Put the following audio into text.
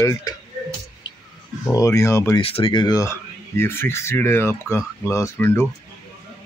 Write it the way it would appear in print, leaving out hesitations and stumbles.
और यहाँ पर इस तरीके का ये फिक्स्ड है आपका ग्लास विंडो।